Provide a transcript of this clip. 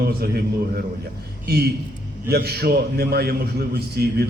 Загиблого героя. І якщо немає можливості від.